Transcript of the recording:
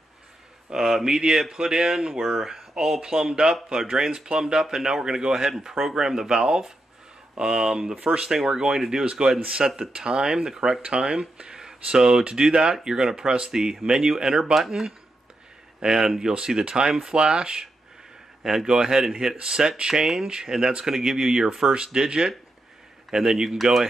Media put in, we're all plumbed up, our drains plumbed up, and now we're going to go ahead and program the valve. The first thing we're going to do is go ahead and set the time, the correct time. So to do that, you're going to press the menu enter button, and you'll see the time flash, and go ahead and hit set change, and that's going to give you your first digit, and then you can go